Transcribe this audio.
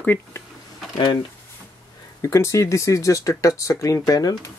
It, and you can see this is just a touch screen panel.